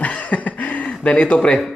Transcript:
Then ito, pre.